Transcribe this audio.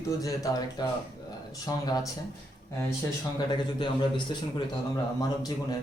যে তার একটা সংজ্ঞা আছে, সেই সংজ্ঞাটাকে যদি আমরা বিশ্লেষণ করি তাহলে আমরা মানব জীবনের।